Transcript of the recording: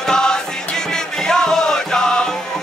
राशि की विद्या हो जाऊं।